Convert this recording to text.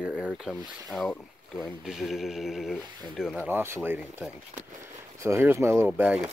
Your air comes out going and doing that oscillating thing. So here's my little bag of